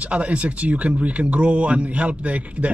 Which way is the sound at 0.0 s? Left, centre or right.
Right.